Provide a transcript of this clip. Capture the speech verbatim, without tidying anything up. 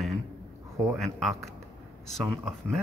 Ho en acht, son of.